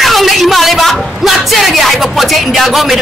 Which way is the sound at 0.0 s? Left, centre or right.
Centre.